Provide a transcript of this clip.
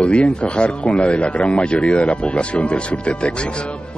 Podía encajar con la de la gran mayoría de la población del sur de Texas.